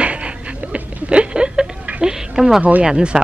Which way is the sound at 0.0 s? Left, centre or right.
Right.